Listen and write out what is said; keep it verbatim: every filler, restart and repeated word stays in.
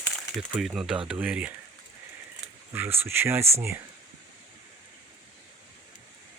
Відповідно, да, двері вже сучасні.